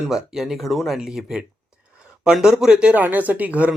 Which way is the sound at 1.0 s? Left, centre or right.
Centre.